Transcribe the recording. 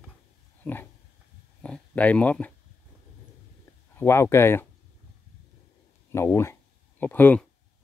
Này. Đấy, đây mốp này. Quá ok nè. Nụ này, mốp hương.